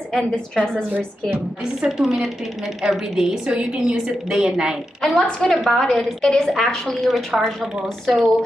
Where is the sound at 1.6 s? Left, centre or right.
Centre.